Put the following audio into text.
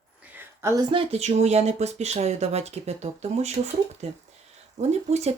Але знаєте, чому я не поспішаю давати кип'яток? Тому що фрукти, вони пустять.